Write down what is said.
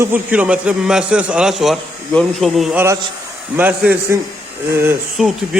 0 kilometre bir Mercedes araç var. Görmüş olduğunuz araç Mercedes'in SUV tipi.